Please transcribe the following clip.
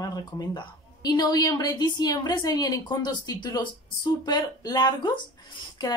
Han recomendado. Y noviembre y diciembre se vienen con dos títulos súper largos que la